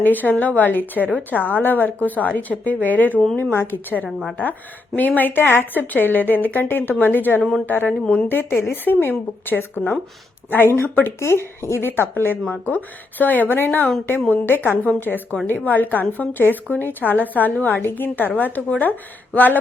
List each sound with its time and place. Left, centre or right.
0.0 s a woman's voice: left
3.5 s a woman's voice: left
8.0 s a woman's voice: left
8.3 s a woman's voice: left
10.8 s a woman's voice: left
11.2 s a woman's voice: left